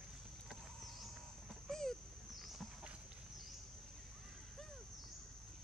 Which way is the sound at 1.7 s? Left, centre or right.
Centre.